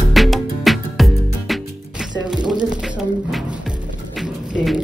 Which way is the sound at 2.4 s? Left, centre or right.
Centre.